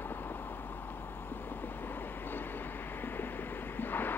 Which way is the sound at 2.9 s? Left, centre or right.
Left.